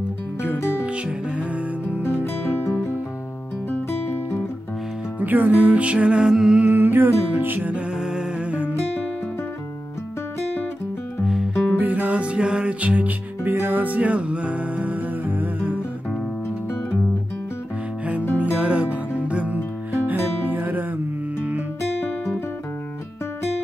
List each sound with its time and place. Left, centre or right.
0.8 s music: right
2.0 s music: left
4.0 s music: left
5.2 s music: right; by 6.6 s centre
6.6 s music: right
7.9 s music: centre
8.5 s music: right
11.8 s music: right
12.8 s music: right
18.4 s music: right